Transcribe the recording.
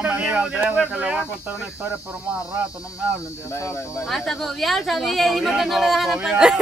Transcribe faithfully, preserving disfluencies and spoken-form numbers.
Me digan de que le voy a contar una historia, pero más a rato, no me hablen de asalto. Hasta Fovial sabía y dijimos que no le dejaran pasar.